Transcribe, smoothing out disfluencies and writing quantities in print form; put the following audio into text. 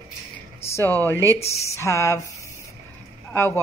So let's have our